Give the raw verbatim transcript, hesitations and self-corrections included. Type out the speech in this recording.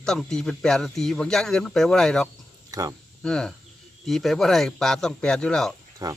ต้องตีเป็นแปดตีบางอย่างอื่นมันไปว่าไรดอก ครับ เออ ตีไปว่าไรปลาต้องแปดอยู่แล้ว ครับ